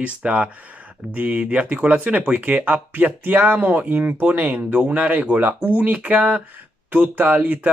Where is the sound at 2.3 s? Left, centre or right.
Right.